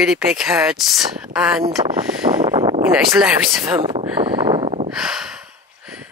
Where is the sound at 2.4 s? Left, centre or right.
Centre.